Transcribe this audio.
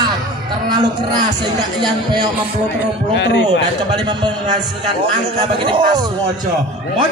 Terlalu keras sehingga Ian Peo mempelutru dan kembali menghasilkan angka bagi tim Aswojo.